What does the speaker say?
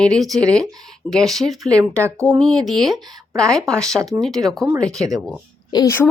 নেড়ে চেড়ে গ্যাসের ফ্লেমটা কমিয়ে দিয়ে প্রায় 5-7 মিনিট এরকম রেখে দেবো। এই সময়।